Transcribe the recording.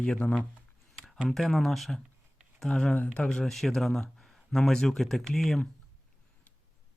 Єднана антенна наша. Также щедро намазюкайте клеєм.